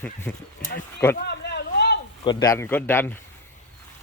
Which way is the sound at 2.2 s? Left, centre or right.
Centre.